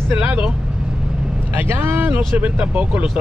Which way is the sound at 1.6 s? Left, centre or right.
Right.